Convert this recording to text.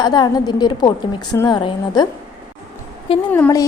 അതാണ് ഇതിന്റെ ഒരു പോട്ടി മിക്സ് എന്ന് പറയുന്നത്. പിന്നെ നമ്മൾ ഈ